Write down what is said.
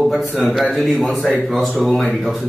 But gradually once I crossed over my detoxification